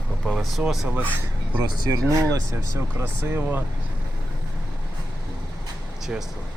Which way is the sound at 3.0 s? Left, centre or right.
Right.